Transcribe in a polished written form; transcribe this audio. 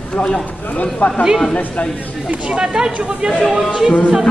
Florian, monte pas ta main, laisse-la ici. Uchimata et tu reviens sur Uchi, ça va.